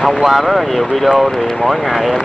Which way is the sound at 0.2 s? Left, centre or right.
Centre.